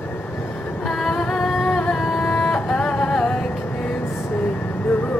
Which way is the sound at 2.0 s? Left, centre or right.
Centre.